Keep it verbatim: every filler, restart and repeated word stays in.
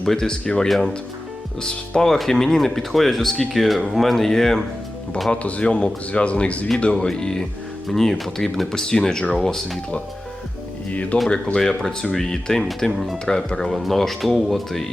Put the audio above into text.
Любительський варіант. Спалахи мені не підходять, оскільки в мене є багато зйомок, зв'язаних з відео, і мені потрібне постійне джерело світла. І добре, коли я працюю і тим, і тим, мені не треба переналаштовувати.